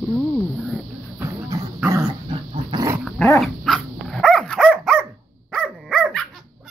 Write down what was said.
Ooh.